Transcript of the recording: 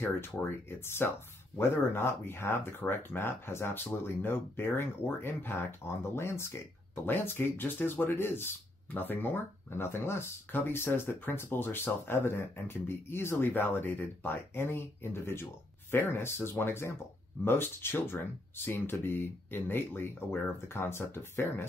Territory itself. Whether or not we have the correct map has absolutely no bearing or impact on the landscape. The landscape just is what it is. Nothing more and nothing less. Covey says that principles are self-evident and can be easily validated by any individual. Fairness is one example. Most children seem to be innately aware of the concept of fairness.